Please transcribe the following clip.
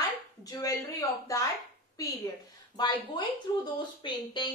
And jewelry of that period. By going through those paintings,